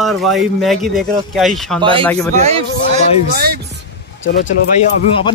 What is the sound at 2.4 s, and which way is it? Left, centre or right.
Speech, right.